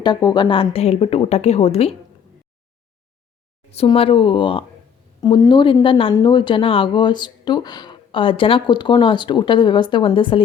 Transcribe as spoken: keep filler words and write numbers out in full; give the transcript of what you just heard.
ಊಟಕ್ಕೆ ಹೋಗೋಣ ಅಂತ ಹೇಳಿಬಿಟ್ಟು ಊಟಕ್ಕೆ ಹೋದ್ವಿ. ಸುಮಾರು ಮುನ್ನೂರಿಂದ ನಾನ್ನೂರು ಜನ ಆಗುವಷ್ಟು ಜನ ಕೂತ್ಕೊಳ್ಳೋ ಅಷ್ಟು ಊಟದ ವ್ಯವಸ್ಥೆ ಒಂದೇ ಸಲ.